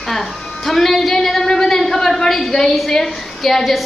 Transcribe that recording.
હા, થંબનેલ જોઈને તમને બધાને ખબર પડી જ ગઈ છે કે આજે.